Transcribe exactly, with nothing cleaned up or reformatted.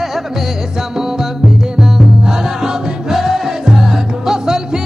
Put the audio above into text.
ميسم ربنا العظيم في ذاته. تصل في.